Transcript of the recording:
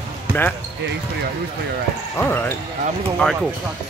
Matt? Yeah, he was pretty alright. All right. All right, cool.